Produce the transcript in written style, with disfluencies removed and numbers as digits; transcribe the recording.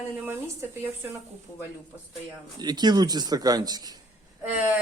Мене нема місця, то я все на купу валю постійно. Які лучші стаканчики?